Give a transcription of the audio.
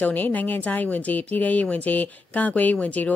နဲ့ နိုင်ငံခြားရေးဝန်ကြီး၊ ပြည်ထဲရေးဝန်ကြီး၊ ကာကွယ်ရေးဝန်ကြီးတို့